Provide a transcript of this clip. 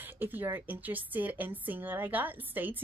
If you are interested in seeing what I got, stay tuned.